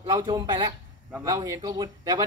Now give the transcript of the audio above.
เราชมไปแล้ว เราเห็นข้อมูลแต่วัน